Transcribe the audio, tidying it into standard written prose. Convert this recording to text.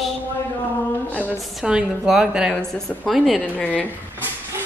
Oh my gosh. I was telling the vlog that I was disappointed in her.